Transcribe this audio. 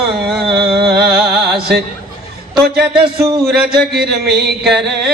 तो जद सूरज गिरमी करे।